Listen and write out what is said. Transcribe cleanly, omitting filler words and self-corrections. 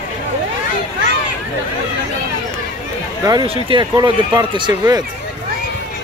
Darius, uite acolo departe se văd.